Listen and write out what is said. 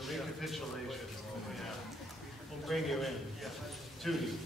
Recapitulation. Yeah. We'll bring you in. Tootie.